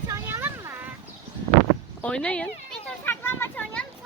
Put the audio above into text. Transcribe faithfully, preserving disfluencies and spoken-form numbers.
Oynayalım mı? Oynayın. Bir tur saklambaç oynayalım.